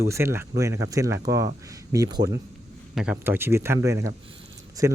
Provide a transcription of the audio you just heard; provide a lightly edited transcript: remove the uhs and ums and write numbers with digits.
ดูเส้นหลักด้วยนะครับ เส้นหลักก็มีผล นะครับต่อชีวิตท่านด้วยนะครับ เส้น